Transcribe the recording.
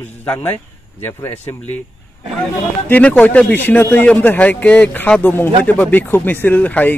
Jangnai jephuru assembly. Tini koita bisino twi amtwi hai khe kha dumung hoito ba bikhub misil hai.